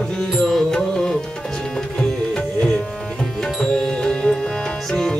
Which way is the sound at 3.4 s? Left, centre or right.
Centre.